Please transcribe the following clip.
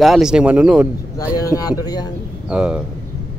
Alis na yung manunod. Tayo ng aber yan. Oo.